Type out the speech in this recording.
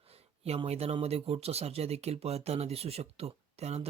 या मैदानामध्ये घोटचा सर्जा देखील पळताना दिसू शकतो. त्यानंतर.